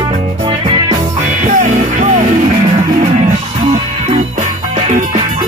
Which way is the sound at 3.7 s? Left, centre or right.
Right.